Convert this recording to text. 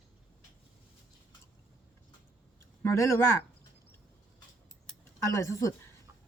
บอกได้เลยว่า อร่อยสุดๆ